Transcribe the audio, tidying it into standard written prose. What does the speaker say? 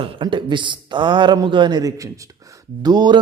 అంటే విస్తారముగా నిరీక్షించుట, దూరం.